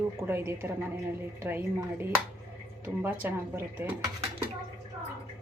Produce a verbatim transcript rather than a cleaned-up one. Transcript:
ನೀವು ಕೂಡ ಇದೇ ಥರ ಮನೆಯಲ್ಲಿ ಟ್ರೈ ಮಾಡಿ, ತುಂಬ ಚೆನ್ನಾಗಿ ಬರುತ್ತೆ.